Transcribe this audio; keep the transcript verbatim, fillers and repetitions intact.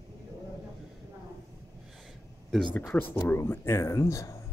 Is the crystal room, and